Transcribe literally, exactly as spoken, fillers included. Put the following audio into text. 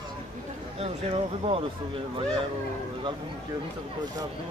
Nie, już nie ma wyboru w sumie chyba, nie? Bo z album Kierownica to poleciała w dół.